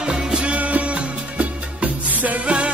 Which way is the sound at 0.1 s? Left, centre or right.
Right.